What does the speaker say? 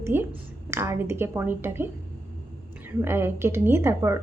দিয়ে আর এদিকে পনিরটাকে কেটে নিয়ে তারপর।